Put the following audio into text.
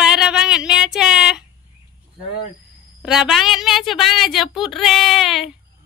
ᱵᱟᱭ ᱨᱟᱵᱟᱝ ᱮᱫ ᱢᱮᱭᱟ ᱪᱮ? ᱨᱟᱵᱟᱝ ᱮᱫ ᱢᱮᱭᱟ ᱪᱮ ᱵᱟᱝᱟ ᱡᱟᱹᱯᱩᱫ ᱨᱮ?